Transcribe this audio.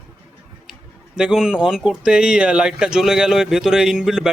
দেখুন, অন করতেই লাইটটা জ্বলে গেল। এর ভেতরে ইনবিল্ট।